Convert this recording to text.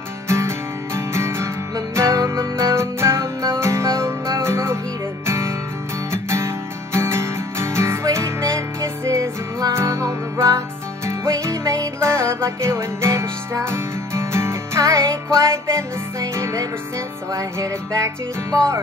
Mo, mo, mo, mo, mo, mo, mo, mojitos. Sweet mint kisses and lime on the rocks. We made love like it would never stop. And I ain't quite been the same ever since, so I headed back to the bar.